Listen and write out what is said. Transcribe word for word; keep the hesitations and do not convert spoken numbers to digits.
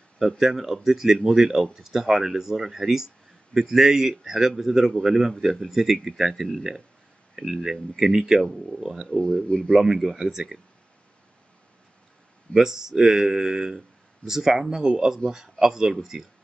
فبتعمل update لل model أو بتفتحه على الإصدار الحديث، بتلاقي حاجات بتضرب، وغالبا بتبقى في ال fitting بتاعت ال- الميكانيكا و- و- وال plumbing وحاجات زي كده. بس آه، بصفة عامة هو أصبح أفضل بكتير.